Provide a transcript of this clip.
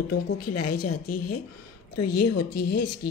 तोतों को खिलाई जाती है। तो ये होती है इसकी।